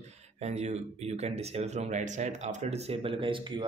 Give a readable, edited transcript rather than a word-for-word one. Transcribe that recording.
And you can disable from right side. After disable guys, QR.